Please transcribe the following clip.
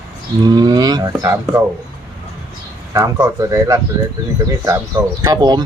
39 39 ตัวใดรัดตัวใด ตัวนี้ก็มี 39 ครับผม